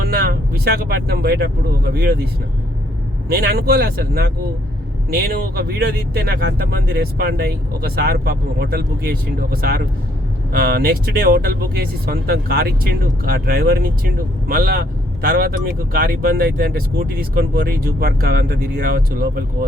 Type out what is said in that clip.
మొన్న విశాఖపట్నం పోయేటప్పుడు ఒక వీడియో తీసిన. నేను అనుకోలే అసలు, నేను ఒక వీడియో తీస్తే నాకు అంతమంది రెస్పాండ్ అయ్యి, ఒకసారి పాపం హోటల్ బుక్ చేసిండు, ఒకసారి next day hotel book చేసి సొంతం కార్ ఇచ్చిండు, డ్రైవర్ని ఇచ్చిండు. మళ్ళా తర్వాత మీకు కార్ ఇబ్బంది అయితే అంటే స్కూటీ తీసుకొని పోరి, జూ పార్క్ అంతా తిరిగి రావచ్చు, లోపలికి.